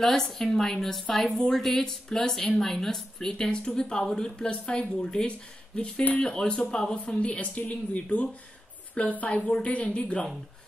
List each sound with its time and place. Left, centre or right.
0.0 s a woman's voice: centre
7.2 s a woman's voice: left